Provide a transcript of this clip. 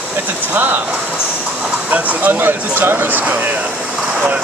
It's a top. That's a Oh no, it's a gyroscope. Yeah.